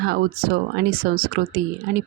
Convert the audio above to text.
हा उत्सव आणि संस्कृती आणि.